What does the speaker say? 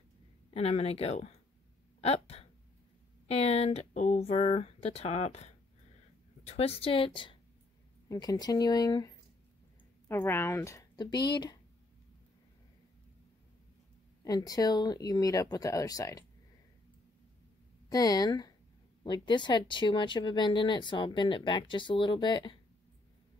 And I'm going to go up and over the top, twist it, and continuing around the bead until you meet up with the other side. Then, like this had too much of a bend in it, so I'll bend it back just a little bit.